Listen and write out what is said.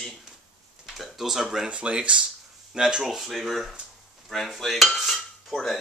Those are bran flakes, natural flavor bran flake. Pour that.